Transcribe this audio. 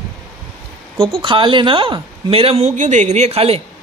Cocoa खा लेना, मेरा मुंह क्यों देख रही है, खा ले।